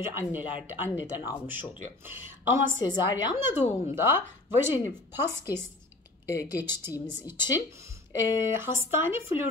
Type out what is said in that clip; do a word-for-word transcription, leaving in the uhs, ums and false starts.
Annelerde, anneden almış oluyor. Ama sezaryenle doğumda vajeni pas geçtiğimiz için e, hastane florası